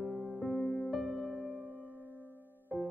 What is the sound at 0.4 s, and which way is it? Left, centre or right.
Music, left.